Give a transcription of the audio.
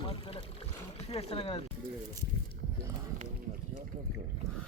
ঠিক আছে না।